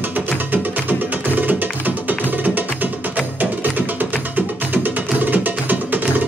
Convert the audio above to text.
(no speech)